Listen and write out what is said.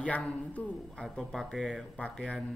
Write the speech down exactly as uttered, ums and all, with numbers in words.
Itu atau pakai pakaian.